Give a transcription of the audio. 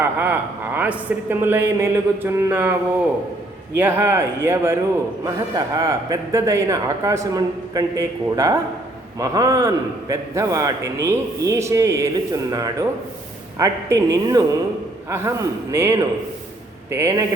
ఆశ్రితములై మెలుగుచున్నావో, యహ ఎవరు, మహతః పెద్దదైన ఆకాశము కంటే కూడా మహాన్ పెద్దవాటిని ఈశే ఏలుచున్నాడు. అట్టి నిన్ను అహం నేను తేన.